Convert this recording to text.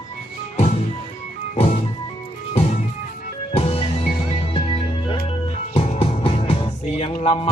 เสียงลำ